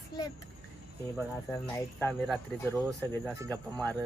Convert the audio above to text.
हे बघा, असं नाईटचा आम्ही रात्रीचं रोज सगळेजण असे गप्पा मारत.